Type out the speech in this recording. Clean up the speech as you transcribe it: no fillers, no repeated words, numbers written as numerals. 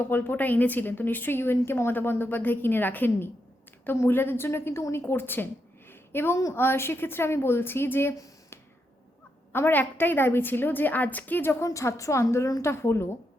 প্রকল্পটা এনেছিলেন, তো নিশ্চয়ই ইউএনকে মমতা বন্দ্যোপাধ্যায় কিনে রাখেননি। তো মহিলাদের জন্য কিন্তু উনি করছেন। এবং সেক্ষেত্রে আমি বলছি যে আমার একটাই দাবি ছিল যে আজকে যখন ছাত্র আন্দোলনটা হলো,